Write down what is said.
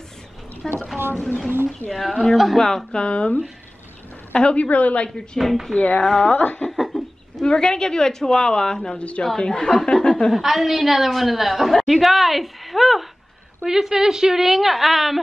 That's awesome, thank you. You're welcome. I hope you really like your chick. Thank you. We were going to give you a chihuahua. No, I'm just joking. Oh, no. I don't need another one of those. You guys, oh, we just finished shooting.